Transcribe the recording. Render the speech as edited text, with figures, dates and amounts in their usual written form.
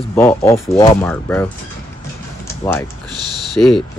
Bought off Walmart, bro. Like, shit.